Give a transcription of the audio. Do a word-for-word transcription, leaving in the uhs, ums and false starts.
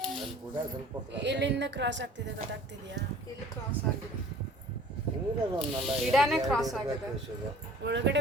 ಅಲ್ಲಿ ಕೂಡ ಸ್ವಲ್ಪ cross. ಇಲ್ಲಿಂದ ಕ್ರಾಸ್ ಆಗ್ತಿದೆ, ಗೊತ್ತಾಗ್ತಿದ್ಯಾ? ಇಲ್ಲಿ ಕ್ರಾಸ್ ಆಗಿದೆ. ಊರಲ್ಲಿ ಒಂದಲ್ಲ. ಗಿಡನೇ cross ಆಗಿದೆ. ಒಳಗಡೆ.